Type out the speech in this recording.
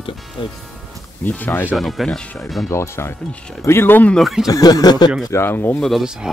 Niet shy zijn op Ik ben niet shy. Je bent wel shy. Ik ben niet shy. Weet je Londen nog? Weet je Londen nog, jongen? Ja, in Londen, dat is...